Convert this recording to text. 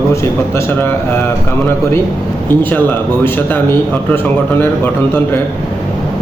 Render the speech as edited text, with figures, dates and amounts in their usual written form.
সেই প্রত্যাশা কামনা করি। ইনশাল্লাহ ভবিষ্যতে আমি অত্র সংগঠনের গঠনতন্ত্রের।